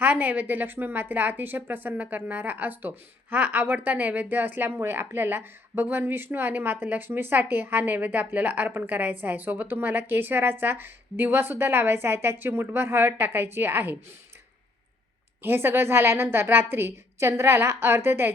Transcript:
हा नैवेद्य लक्ष्मी मातेला अतिशय प्रसन्न करणारा असतो. हा आवडता नैवेद्य असल्यामुळे आपल्याला भगवान विष्णू आणि माता लक्ष्मीसाठी हा नैवेद्य आपल्याला अर्पण करायचा आहे. सोबत तुम्हाला केशराचा दिवासुद्धा लावायचा आहे, त्यात चिमूटभर हळद टाकायची आहे. हे सगळं झाल्यानंतर रात्री चंद्राला अर्घ्य द्यायचं.